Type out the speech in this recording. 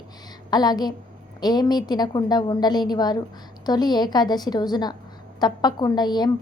అలాగే ఏమీ తినకుండా ఉండలేని వారు తొలి ఏకాదశి రోజున తప్పకుండా ఏం.